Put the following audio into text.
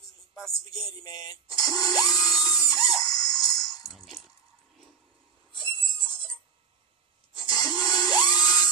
My spaghetti, man.